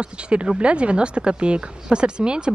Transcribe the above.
94 рубля 90 копеек. В ассортименте.